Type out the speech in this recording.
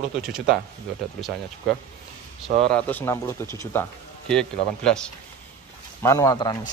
Juta, itu ada tulisannya juga. 167 juta, GX18 manual transmisi.